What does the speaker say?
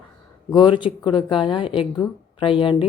గోరు చిక్కుడుకాయ egg fry అండి.